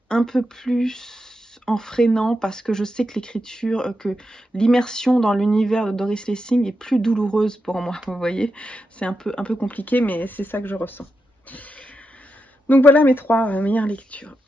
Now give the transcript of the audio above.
Un peu plus en freinant parce que je sais que l'écriture, que l'immersion dans l'univers de Doris Lessing est plus douloureuse pour moi, vous voyez, c'est un peu compliqué, mais c'est ça que je ressens. Donc voilà mes trois meilleures lectures.